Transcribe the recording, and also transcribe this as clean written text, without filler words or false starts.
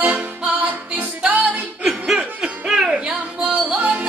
А ти старий, я молода.